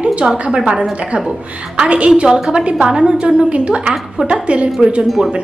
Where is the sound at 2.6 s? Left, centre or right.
Right.